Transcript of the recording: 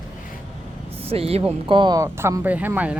สีผมก็ทำไปให้ใหม่นะ